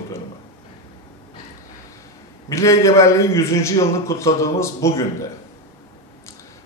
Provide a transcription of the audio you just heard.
Dönümü. Milli Egemenliğin 100. yılını kutladığımız bugün de.